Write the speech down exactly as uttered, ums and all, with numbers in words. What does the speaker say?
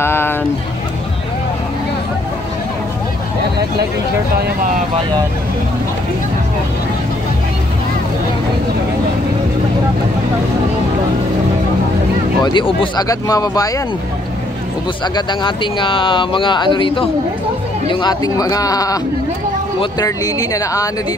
Ayan, like, like and share tayo mga bayan. O di ubos agad mga babayan. Ubos agad ang ating uh, mga ano rito. Yung ating mga water lily na naano dito.